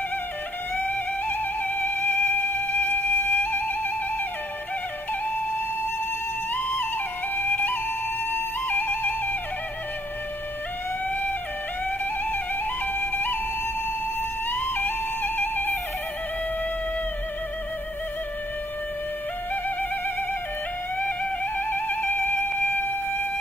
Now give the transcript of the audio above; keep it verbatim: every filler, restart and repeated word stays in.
(no speech)